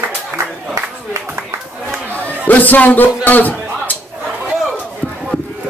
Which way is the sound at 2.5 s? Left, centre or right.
Left.